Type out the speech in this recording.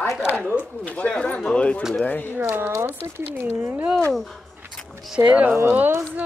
Ai, tá louco? Vai virar não. Oi, tudo bem? Nossa, que lindo. Cheiroso.